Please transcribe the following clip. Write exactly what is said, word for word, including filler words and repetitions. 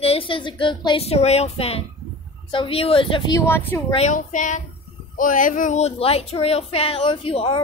This is a good place to railfan. So viewers, if you want to railfan, or ever would like to railfan, or if you are